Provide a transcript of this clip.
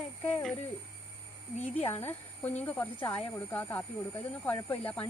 ഒക്കെ ഒരു രീതിയാണ് കുഞ്ഞുങ്ങൾക്ക് കുറച്ച് ചായ കൊടുക്കുക, കാപ്പി കൊടുക്കുക, ഇതൊന്നും കുഴപ്പമില്ല. പണ്ട്.